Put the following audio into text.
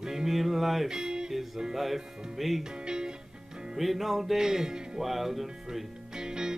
Bohemian life is the life for me, creating all day, wild and free.